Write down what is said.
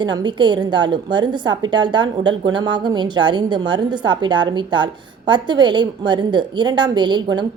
நம்பிக்கை இருந்தாலும் மருந்து சாப்பிட்டால்தான் உடல் குணமாகும் என்று அறிந்து மருந்து சாப்பிட ஆரம்பித்தால் 10 வேளை மருந்து, இரண்டாம் வேளையில் குணம்.